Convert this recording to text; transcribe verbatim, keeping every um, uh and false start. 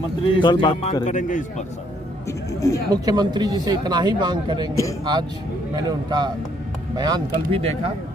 कल बात करेंगे इस पर सर। मुख्यमंत्री जी से इतना ही मांग करेंगे, आज मैंने उनका बयान कल भी देखा।